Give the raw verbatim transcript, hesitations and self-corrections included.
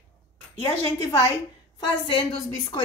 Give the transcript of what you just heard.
E a gente vai fazendo os biscoitinhos.